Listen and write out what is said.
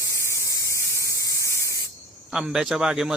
आंब्याच्या बागेमध्ये.